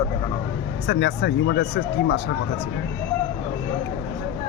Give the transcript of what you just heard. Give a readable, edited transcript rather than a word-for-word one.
দেখানো হবে। Sir, national human রাইটসের team আসার কথা ছিল।